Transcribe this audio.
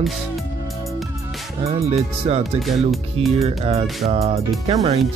And let's take a look here at the camera.